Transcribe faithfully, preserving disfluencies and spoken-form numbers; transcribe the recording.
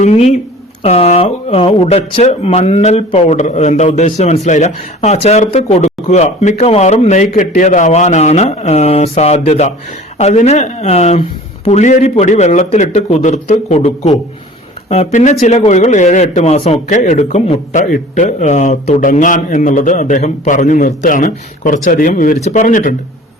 പുഴുങ്ങി ആ, ആ, ഉടച്ച് മണ്ണൽ പൗഡർ, എന്താ ഉദ്ദേശിച്ചത് മനസ്സിലായില്ല, ആ ചേർത്ത് കൊടുക്കുക. മിക്കവാറും നെയ് കെട്ടിയതാവാനാണ് ആ, സാധ്യത. അതിന് ആ, പുളിയരിപ്പൊടി വെള്ളത്തിലിട്ട് കുതിർത്ത് കൊടുക്കൂ. ആ, പിന്നെ ചില കോഴികൾ ഏഴ് എട്ട് മാസമൊക്കെ എടുക്കും മുട്ട ഇട്ട് ആ, തുടങ്ങാൻ എന്നുള്ളത് അദ്ദേഹം പറഞ്ഞു നിർത്തുകയാണ്. കുറച്ചധികം വിവരിച്ച് പറഞ്ഞിട്ടുണ്ട്.